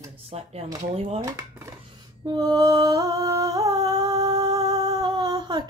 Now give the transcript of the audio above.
I'm going to slap down the holy water.